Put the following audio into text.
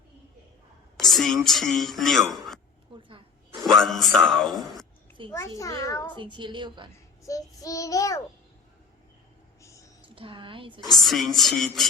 星期六 พูดค่ะ วันเสาร์ 星期六星期六ก่อน 星期六 สุดท้าย 星期。